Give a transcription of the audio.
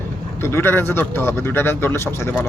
তো দুইটা রেঞ্জে ধরতে হবে, দুইটা রেঞ্জ ধরলে সবচেয়ে ভালো।